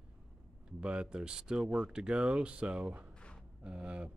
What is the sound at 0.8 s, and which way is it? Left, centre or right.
Speech, centre.